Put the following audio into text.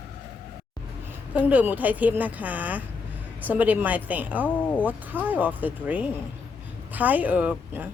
เครื่องดื่มอุทัยทิพย์นะคะ Somebody might think, "Oh, what kind of the drink?" Thai herb นะ.